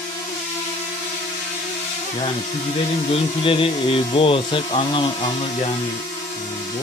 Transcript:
Yani şu gidelim görüntüleri bu olsak yani.